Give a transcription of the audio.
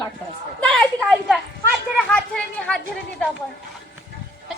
দাঁড়া, এদিকে আয়, এদিকে আয়। হাত ঝেড়ে, হাত ঝেড়ে নিয়ে, হাত ঝেড়ে নিয়ে তারপর।